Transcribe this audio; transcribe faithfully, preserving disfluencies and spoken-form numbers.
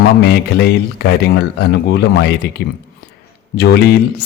മേഖലയിൽ കാര്യങ്ങൾ അനുകൂലമായിരിക്കും. ജോലിയിൽ.